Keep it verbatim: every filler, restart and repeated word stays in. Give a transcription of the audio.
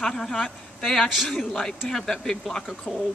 Hot, hot, hot. They actually like to have that big block of coal.